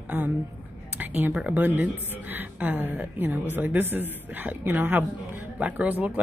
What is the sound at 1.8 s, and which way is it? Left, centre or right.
Speech, right.